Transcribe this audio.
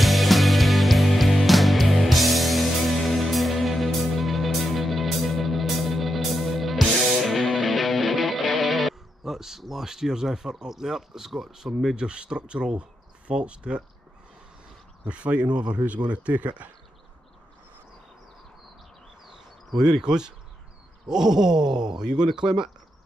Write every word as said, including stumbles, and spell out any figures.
That's last year's effort up there. It's got some major structural faults to it. They're fighting over who's going to take it. Oh, there he goes. Oh, you going to climb it?